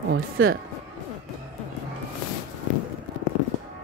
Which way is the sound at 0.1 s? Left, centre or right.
Right.